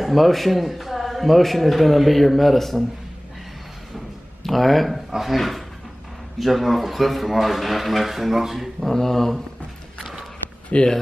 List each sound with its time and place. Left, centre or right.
0.0 s a man's voice: centre
4.4 s a man's voice: centre
8.8 s speech: centre
10.7 s speech: left